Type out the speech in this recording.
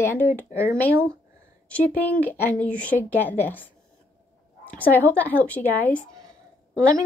Standard airmail shipping, and you should get this. So I hope that helps you guys. Let me